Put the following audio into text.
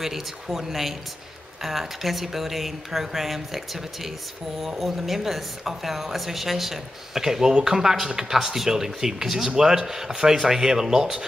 Really to coordinate capacity building programs, activities for all the members of our association. Okay, well, we'll come back to the capacity building theme because it's a word, a phrase I hear a lot.